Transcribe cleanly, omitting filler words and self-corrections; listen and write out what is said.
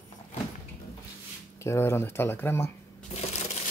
Quiero ver dónde está la crema.